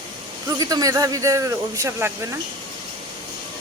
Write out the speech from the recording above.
প্রকৃত মেধাবীদের অভিশাপ লাগবে না।